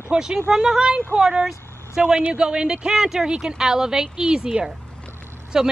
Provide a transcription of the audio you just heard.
Pushing from the hindquarters, so when you go into canter, he can elevate easier. So